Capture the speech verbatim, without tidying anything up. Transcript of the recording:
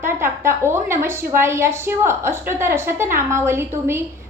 टाकता ओम नम शिवाय या शिव अष्टोत्तर शतनामावली तुम्ही.